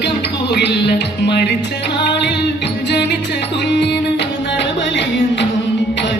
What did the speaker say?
പോകില്ല. മരിച്ച നാളിൽ ജനിച്ച കുഞ്ഞിന് നരബലിയെന്നും.